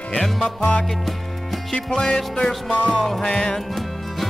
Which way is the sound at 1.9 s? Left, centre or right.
Centre.